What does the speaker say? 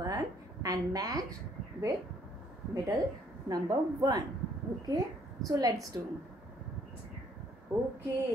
1 and match with middle number 1. Okay, so let's do. Okay.